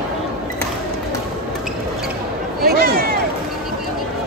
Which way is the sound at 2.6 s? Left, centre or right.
Right.